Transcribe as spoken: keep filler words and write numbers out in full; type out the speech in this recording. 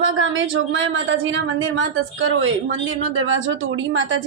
ગામે જોગમાયા માતાજીના મંદિરમાં તસ્કરોએ મંદિરનો દરવાજો તોડી માતાજી.